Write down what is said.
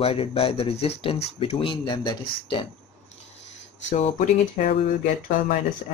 Divided by the resistance between them, that is 10. So putting it here, we will get 12 minus